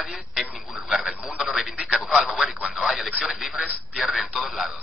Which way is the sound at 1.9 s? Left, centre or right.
Centre.